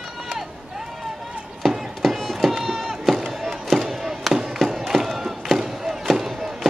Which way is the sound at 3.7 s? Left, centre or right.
Centre.